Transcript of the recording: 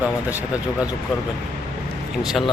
আমাদের সাথে যোগাযোগ করবেন ইনশাল্লাহ।